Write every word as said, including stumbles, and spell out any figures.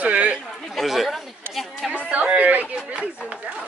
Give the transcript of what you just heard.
What is it? Your selfie, like it really zooms out.